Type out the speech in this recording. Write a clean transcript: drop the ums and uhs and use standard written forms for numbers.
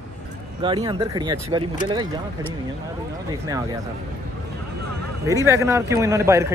गाड़ियाँ अंदर खड़ी हैं अच्छी वाली, मुझे लगा यहाँ खड़ी हुई हैं, मैं तो यहाँ देखने आ गया था। मेरी वैगनार क्यों इन्होंने बाहर खड़ी?